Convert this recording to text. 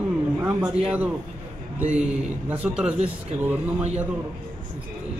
Han variado de las otras veces que gobernó Maya Doro.